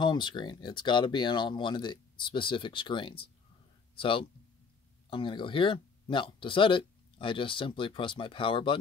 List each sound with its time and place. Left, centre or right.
0.0 s speech: centre